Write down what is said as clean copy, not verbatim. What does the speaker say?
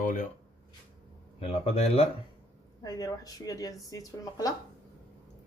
Olio nella padella. غيدير واحد شوية ديال الزيت في المقله.